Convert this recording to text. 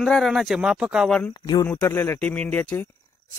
15 रनाचे माफक आव्हान घेऊन उतरलेल्या टीम इंडियाचे.